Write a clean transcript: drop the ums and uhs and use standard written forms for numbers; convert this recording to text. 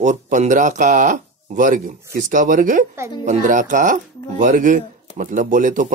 और 15 का वर्ग, किसका वर्ग? 15 का वर्ग, मतलब बोले तो।